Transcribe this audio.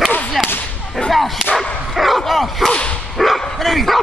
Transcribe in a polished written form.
Już, już.